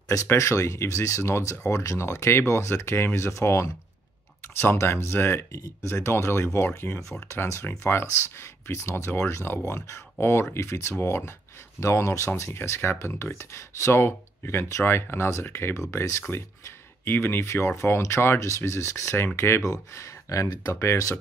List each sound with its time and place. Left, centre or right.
0.1 s speech: left
4.6 s speech: left
5.6 s speech: left
7.0 s speech: left
11.8 s speech: left
12.3 s speech: left
19.6 s speech: left